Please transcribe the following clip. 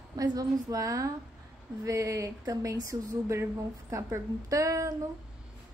Mas vamos lá ver também se os Uber vão ficar perguntando.